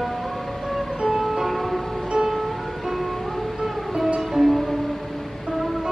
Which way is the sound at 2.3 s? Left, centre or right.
Centre.